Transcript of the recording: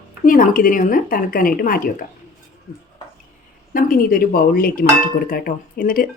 ഇനി നമുക്കിതിനെ ഒന്ന് തണുക്കാനായിട്ട് മാറ്റി വെക്കാം. നമുക്കിനി ഇതൊരു ബൗളിലേക്ക് മാറ്റി കൊടുക്കാം കേട്ടോ. എന്നിട്ട്